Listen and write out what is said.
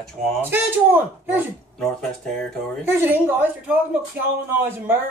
Saskatchewan. Here's Northwest Territories. Here's the thing, guys. They're talking about colonizing Mars.